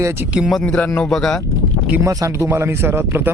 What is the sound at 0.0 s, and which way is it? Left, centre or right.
Speech, right.